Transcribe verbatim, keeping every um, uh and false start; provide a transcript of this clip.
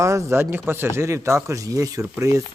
А задніх пасажирів також є сюрприз.